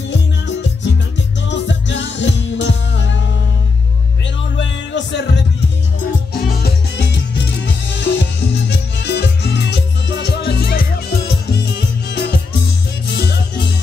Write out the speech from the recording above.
Si tantito se te arrima, pero luego se retira. Esto es para todas las chicas guapas.